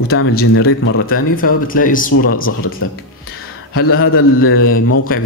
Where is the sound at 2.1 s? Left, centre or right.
Left.